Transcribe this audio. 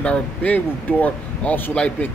Our bedroom door also like been.